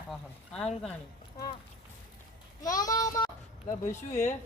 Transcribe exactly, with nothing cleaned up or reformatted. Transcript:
હા હા. સારું તાણી. હા, મામા. એટલે ભાઈ, શું એ?